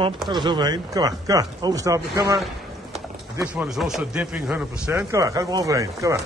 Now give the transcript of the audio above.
Op, ga er zo overheen. Kom maar, kom maar. Overstappen, kom maar. This one is also dipping 100%. Kom maar, ga er maar overheen. Kom maar.